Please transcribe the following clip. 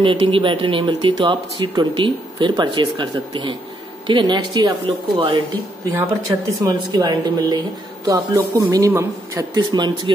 Rating की battery नहीं मिलती तो आप C20 फिर परचेज कर सकते हैं। ठीक है, नेक्स्ट चीज आप लोग को वारंटी, तो यहाँ पर 36 मंथ्स की वारंटी मिल रही है, तो आप लोग को मिनिमम 36 मंथ्स की।